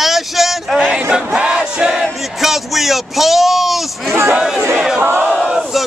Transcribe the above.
And compassion. Because we oppose the